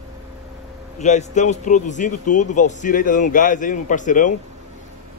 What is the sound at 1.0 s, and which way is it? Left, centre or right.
A man's voice, left.